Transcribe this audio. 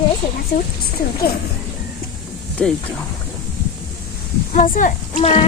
হয়েছে গাছে উঠছে ওকে। এই তো। মা।